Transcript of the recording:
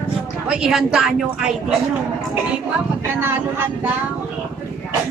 Hoy, ihanda nyo ID nyo. Di ba, pag nanalo lang daw.